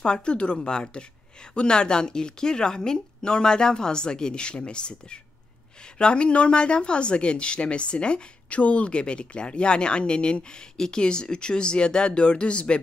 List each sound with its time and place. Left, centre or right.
0.0 s speech: left